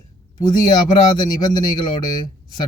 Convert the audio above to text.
புதிய அபராத நிபந்தனைகளோடு.